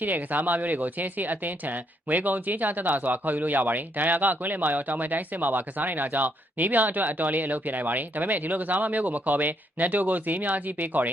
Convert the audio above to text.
တဲ့ကစားသမားမျိုးတွေကိုချယ်ဆီအသင်းထံငွေကုန်ကြေးကျသက်သာစွာခေါ်ယူလို့ရပါတယ်။ဒိုင်ယာကကွင်းလယ်မှာရောတောင်ပံတိုက်စစ်မှာပါကစားနိုင်တာကြောင့်နည်းပြအတွက်အတော်လေးအလုပ်ဖြစ်နိုင်ပါတယ်။ဒါပေမဲ့ဒီလိုကစားသမားမျိုးကိုမခေါ်ဘဲနက်တိုကိုဈေးများကြီးပေးခေါ်တယ်။